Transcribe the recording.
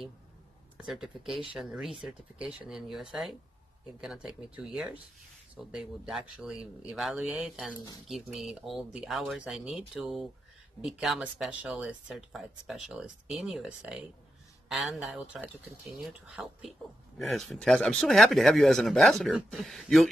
Certification, recertification in USA. It's gonna take me 2 years. So they would actually evaluate and give me all the hours I need to become a specialist, certified specialist in USA. And I will try to continue to help people. Yeah, it's fantastic. I'm so happy to have you as an ambassador.